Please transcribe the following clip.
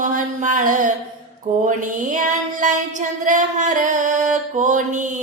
मोहनमाळ, कोणी आणलाय चंद्रहार, कोणी.